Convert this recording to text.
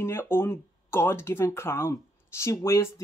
In her own God-given crown. She wears